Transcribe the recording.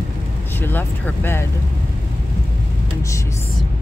She left her bed and she's